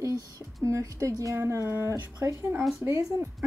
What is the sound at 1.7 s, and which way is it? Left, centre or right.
Speech, right.